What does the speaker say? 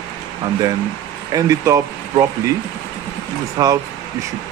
and then end it up properly. This is how you should